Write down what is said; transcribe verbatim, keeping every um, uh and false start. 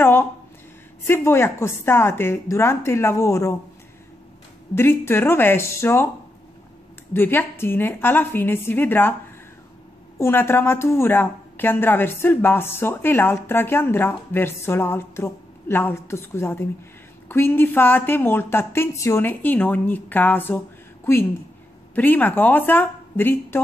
Però se voi accostate durante il lavoro dritto e rovescio due piattine, alla fine si vedrà una tramatura che andrà verso il basso e l'altra che andrà verso l'altro, l'alto, scusatemi. Quindi fate molta attenzione in ogni caso. Quindi prima cosa, dritto.